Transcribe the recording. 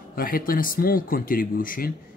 راح يعطينا small contribution.